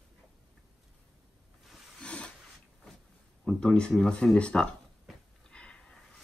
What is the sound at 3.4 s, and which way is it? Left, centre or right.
Speech, centre.